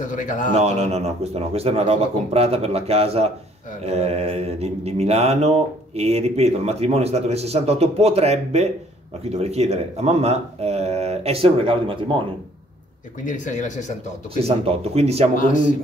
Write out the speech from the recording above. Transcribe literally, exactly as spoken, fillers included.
Stato regalato. No, no, no, no, questo no, questa è una roba comprata per la casa eh, di, di Milano e ripeto, il matrimonio è stato nel sessantotto, potrebbe, ma qui dovrei chiedere a mamma, eh, essere un regalo di matrimonio. E quindi risaliva al sessantotto. Quindi sessantotto, quindi siamo massimo.